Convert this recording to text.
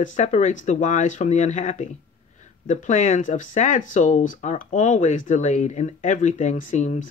That separates the wise from the unhappy. The plans of sad souls are always delayed and everything seems